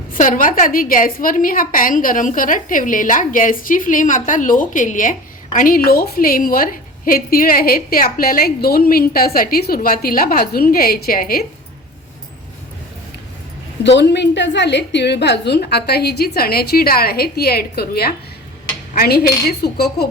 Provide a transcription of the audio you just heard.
सर्वात आधी गॅसवर मी हा पॅन गरम करत ठेवलेला. गॅसची फ्लेम आता लो केली आहे आणि लो फ्लेमवर हे तीळ आहेत ते आपल्याला एक 2 मिनिटासाठी सुरुवातीला भाजून घ्यायचे आहेत. 2 मिनिटं झाले तीळ भाजून. आता ही जी चण्याची डाळ आहे ती ॲड करूया आणि हे जे सुकं खोबरं.